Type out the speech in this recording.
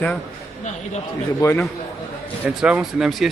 Dice, bueno, entramos en MCA.